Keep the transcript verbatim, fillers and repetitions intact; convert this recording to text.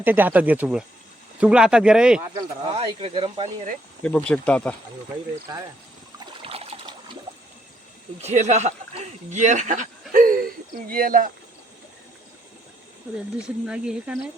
ते ते हातात घे चुगळं, चुगळं हातात घे रे. हा, इकडे गरम पाणी आहे रे. हे बघू शकता आता. गेला गेला गेला. दुसरी मागे हे का नाही?